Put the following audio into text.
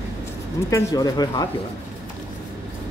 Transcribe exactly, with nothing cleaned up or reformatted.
咁跟住我哋去下一條啦。